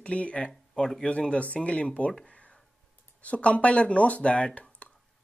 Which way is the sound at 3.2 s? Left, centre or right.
Left.